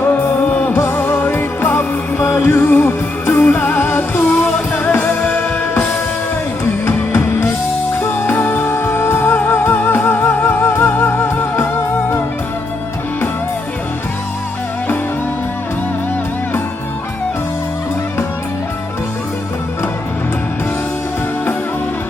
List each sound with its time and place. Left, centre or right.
0.4 s music: left
0.8 s music: left
6.8 s music: left